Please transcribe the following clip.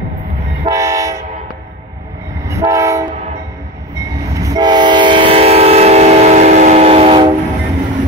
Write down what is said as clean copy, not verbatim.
(no speech)